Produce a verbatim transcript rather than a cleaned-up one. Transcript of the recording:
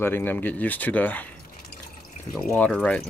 Letting them get used to the to the water right